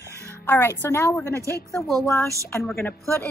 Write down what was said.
All right, so now we're gonna take the Woolwash and we're gonna put it